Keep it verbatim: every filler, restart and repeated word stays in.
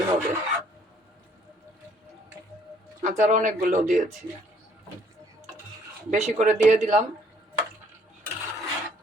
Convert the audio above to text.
হবে। আচার অনেকগুলো দিয়েছি, বেশি করে দিয়ে দিলাম।